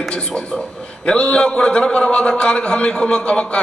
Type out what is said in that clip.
ಹೆಚ್ಚಿಸುವಂತ ಎಲ್ಲ ಕೂಡ ಜನಪರವಾದ ಕಾರ್ಯ ಹಮ್ಮಿಕೊಳ್ಳುವಂತ ಅವಕಾಶ.